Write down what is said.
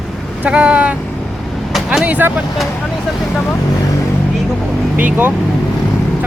Tsaka, ano isa? Ano isang tinda mo? Biko po. Biko?